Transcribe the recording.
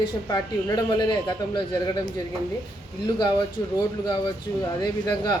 Telugu Desam party ఉండడం వల్లనే గతంలో జరగడం జరిగింది. ఇల్లు కావచ్చు, రోడ్లు కావచ్చు, అదేవిధంగా.